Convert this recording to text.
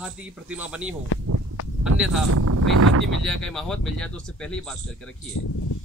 हाथी की प्रतिमा बनी हो, अन्यथा कहीं हाथी मिल जाए, कहीं महावत मिल जाए, तो उससे पहले ही बात करके रखिए।